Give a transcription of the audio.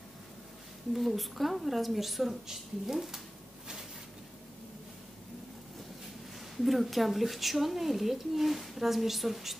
Блузка, размер 44. Брюки облегченные, летние, размер 44.